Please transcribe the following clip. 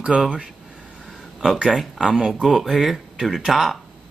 Covers. Okay, I'm going to go up here to the top.